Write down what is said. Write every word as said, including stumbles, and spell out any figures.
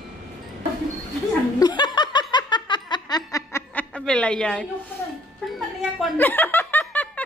เป็นไรยาย มันเรียกคน